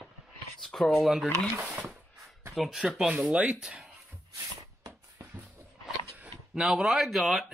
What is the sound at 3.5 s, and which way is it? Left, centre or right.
Speech, centre.